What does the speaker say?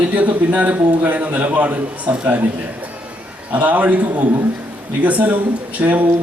ഇതിന്റെയൊക്കെ പിന്നാലെ പോവുക എന്ന നിലപാട് സർക്കാരിനില്ല. അത് ആ വഴിക്ക് പോകും. വികസനവും ക്ഷേമവും.